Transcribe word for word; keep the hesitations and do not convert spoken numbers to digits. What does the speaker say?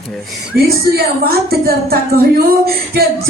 ઈસુએ વાત કરતા કહ્યું કે.